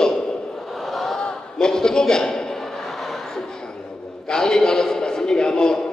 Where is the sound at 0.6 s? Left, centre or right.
Centre.